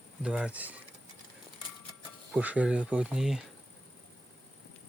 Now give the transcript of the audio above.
20. Пошире по одній.